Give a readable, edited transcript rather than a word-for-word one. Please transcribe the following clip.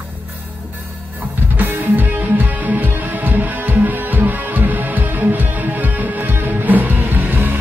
(no speech)